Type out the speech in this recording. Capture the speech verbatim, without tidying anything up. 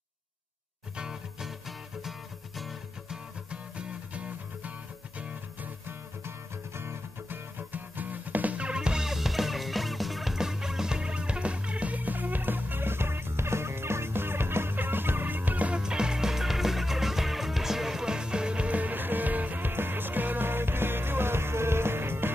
Trio gwerthu rhywun i chi, does gen i'm byd i werthu.